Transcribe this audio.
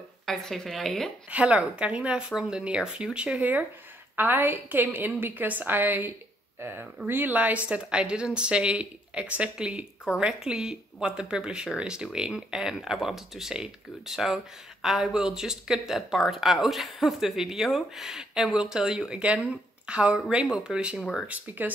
Uitgeverijen. Hello, Karina from the near future here. I came in because I realized that I didn't say exactly correctly what the publisher is doing, and I wanted to say it good. So I will just cut that part out of the video and will tell you again how Rainbow Publishing works, because